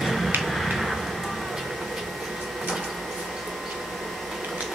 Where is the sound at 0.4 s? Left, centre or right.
Centre.